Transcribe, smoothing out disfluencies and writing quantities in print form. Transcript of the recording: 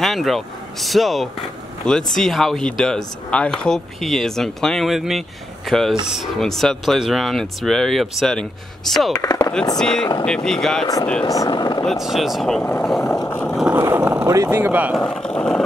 Handrail. So let's see how he does. I hope he isn't playing with me, because when Seth plays around, it's very upsetting. So let's see if he got this. Let's just hope. What do you think about it?